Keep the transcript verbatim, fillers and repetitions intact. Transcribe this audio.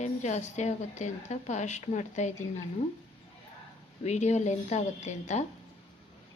Time ಜಾಸ್ತಿ ಆಗುತ್ತೆ ಅಂತ ಫಾಸ್ಟ್ ಮಾಡ್ತಾಯಿದ್ದೀನಿ ನಾನು, ವಿಡಿಯೋ ಲೆಂತ್ ಆಗುತ್ತೆ ಅಂತ.